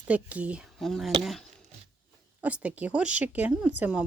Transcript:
Такі у мене ось такі горщики. Ну, це, мабуть,